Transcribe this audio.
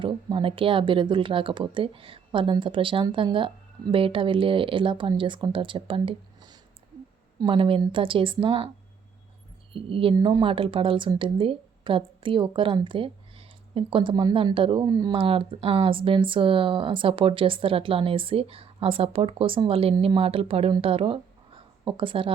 మనకే ఆ బిరుదులు రాకపోతే వాళ్ళంత ప్రశాంతంగా బయట వెళ్ళి ఎలా పని చేసుకుంటారు చెప్పండి. మనం ఎంత చేసినా ఎన్నో మాటలు పడాల్సి ఉంటుంది. ప్రతి ఒక్కరు అంతే. కొంతమంది అంటారు మా హస్బెండ్స్ సపోర్ట్ చేస్తారు అట్లా అనేసి. ఆ సపోర్ట్ కోసం వాళ్ళు ఎన్ని మాటలు పడి ఉంటారో ఒక్కసారి.